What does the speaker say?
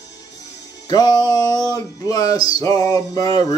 God bless America.